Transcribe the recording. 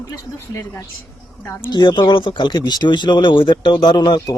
শুধু ফুলের গাছ, দারুণ। কি ব্যাপার বলো তো, কালকে বৃষ্টি হয়েছিল বলে ওয়েদারটাও দারুণ, আর তোমার।